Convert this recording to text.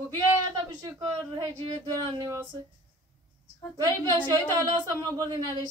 بیا تا بشی کار هجی دوران نواسه. ولی بیا شایی تا حالا اصلا ما بردی نداشت.